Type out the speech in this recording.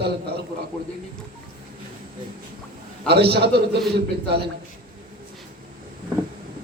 తలంపు రాకూడదే నీకు? 60% రిజర్వేషన్ పెంచాలని.